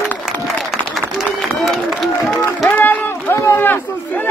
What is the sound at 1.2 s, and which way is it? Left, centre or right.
Run, centre.